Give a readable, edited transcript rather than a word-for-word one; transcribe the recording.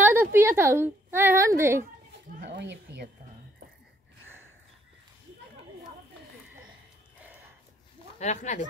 तो पियत हूँ। हां हम दे। ये पियत रखना दे।